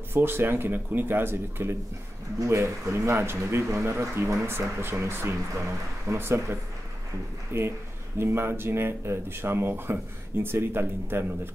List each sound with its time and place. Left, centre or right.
0.1 s speech: right